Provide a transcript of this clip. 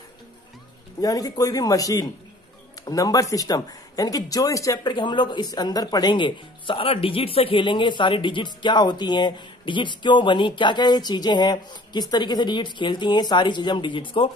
यानी कि कोई भी machine, number system, यानी कि जो इस चैप्टर के हम लोग इस अंदर पढ़ेंगे सारा डिजिट से खेलेंगे। सारी डिजिट्स क्या होती हैं, डिजिट्स क्यों बनी, क्या क्या ये चीजें हैं, किस तरीके से डिजिट्स खेलती हैं, सारी चीजें हम डिजिट्स को।